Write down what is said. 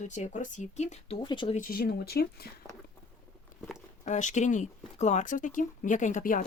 Кросівки, туфлі, чоловічі, жіночі, шкіряні кларкси ось такі, м'якенька п'ята.